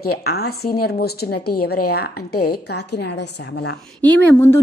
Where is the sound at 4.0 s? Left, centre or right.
Centre.